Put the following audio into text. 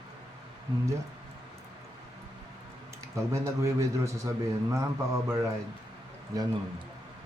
Hindi. Pag may nagwi-withdraw, sasabihin, "Ma'am, pa-override." Ganun.